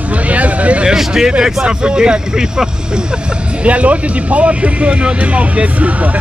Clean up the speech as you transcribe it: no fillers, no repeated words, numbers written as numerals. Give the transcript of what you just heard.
Er steht extra für Gatecreeper. Ja, Leute, die Power Trip hören, hören immer auch Gatecreeper.